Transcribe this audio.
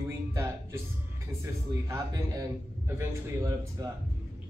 Week that just consistently happened, and eventually it led up to that.